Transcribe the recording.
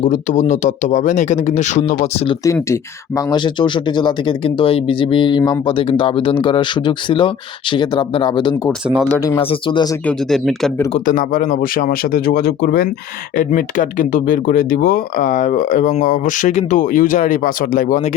গুরুত্বপূর্ণ তথ্য পাবেন। এখানে কিন্তু শূন্য পদ ছিল 3টি। বাংলাদেশের 64 জেলা থেকে কিন্তু এই বিজিবি ইমাম পদে কিন্তু আবেদন করার সুযোগ ছিল। সেক্ষেত্রে আপনারা আবেদন করছেন। অলরেডি মেসেজ চলে আসে, কেউ যদি অ্যাডমিট কার্ড বের করতে না পারেন অবশ্যই আমার সাথে যোগাযোগ করবেন, অ্যাডমিট কার্ড কিন্তু বের করে দিব। এবং অবশ্যই কিন্তু user ID password লাগবে। অনেকে।